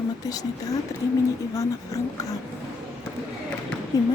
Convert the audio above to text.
Драматичний театр імені Івана Франка. І ми